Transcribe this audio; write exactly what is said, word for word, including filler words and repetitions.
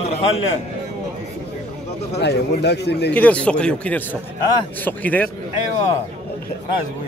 كي داير السوق اليوم؟ كي داير السوق؟ ها؟ السوق كي داير؟ ايوا راه زوين.